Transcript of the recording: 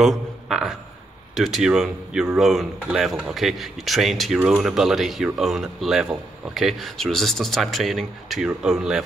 Do it to your own level, okay? You train to your own ability, your own level, okay? So resistance type training to your own level.